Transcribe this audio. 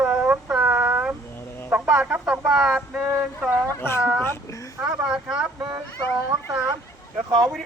2 3 2 บาทครับ2 บาท1 2 3 5 บาทครับ1 2 3เดี๋ยวขอวิดี